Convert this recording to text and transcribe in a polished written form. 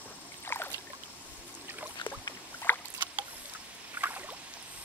(no speech)